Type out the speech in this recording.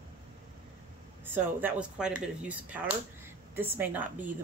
So that was quite a bit of use of powder. This may not be the